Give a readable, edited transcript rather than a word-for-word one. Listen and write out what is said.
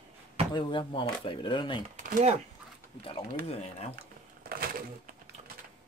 They all have Marmite flavour, don't they? Yeah. We got long over there now.